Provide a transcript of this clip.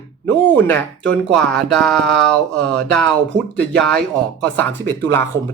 นู่นน่ะจนกว่าดาวพุธจะย้ายออกก็ 31 ตุลาคม